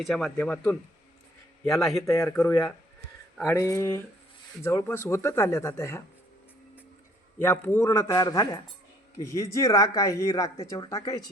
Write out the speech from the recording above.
च्या माध्यमातून यालाही तयार करूया. आणि जवळपास होतच आल्यात आता ह्या. या पूर्ण तयार झाल्या की ही जी राख आहे ही राख त्याच्यावर टाकायची.